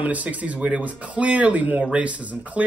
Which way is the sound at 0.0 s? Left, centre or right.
Right.